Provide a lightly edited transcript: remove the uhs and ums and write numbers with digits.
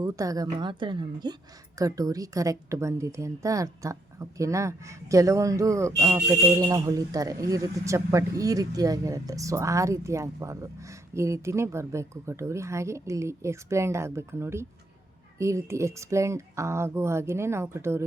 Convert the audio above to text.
ಕೂತಾಗ ಮಾತ್ರ ನಮಗೆ ಕಟೋರಿ ಕರೆಕ್ಟ್ ಬಂದಿದೆ ಅಂತ ಅರ್ಥ, ಓಕೆನಾ? ಕೆಲವೊಂದು ಕಟೋರಿನ ಹೊಲಿತಾರೆ ಈ ರೀತಿ ಚಪ್ಪಟ್ ಈ ರೀತಿಯಾಗಿರುತ್ತೆ. ಸೊ ಆ ರೀತಿ ಆಗಬಾರ್ದು, ಈ ರೀತಿಯೇ ಬರಬೇಕು ಕಟೋರಿ. ಹಾಗೆ ಇಲ್ಲಿ ಎಕ್ಸ್ಪ್ಲೇನ್ಡ್ ಆಗಬೇಕು ನೋಡಿ, ಈ ರೀತಿ ಎಕ್ಸ್ಪ್ಲೇನ್ಡ್ ಆಗೋ ಹಾಗೆಯೇ ನಾವು ಕಟೋರಿ.